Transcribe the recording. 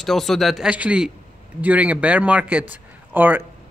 Also that actually during a bear market or